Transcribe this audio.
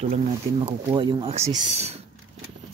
Ito lang natin makukuha yung access.